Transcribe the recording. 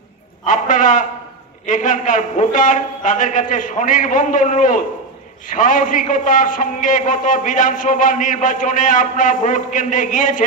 আপনারা এখানকার ভোটার, তাদের কাছে স্বনির্বন্ধ অনুরোধ, সাহসিকতার সঙ্গে গত বিধানসভা নির্বাচনে আপনারা ভোট কেন্দ্রে গিয়েছেন।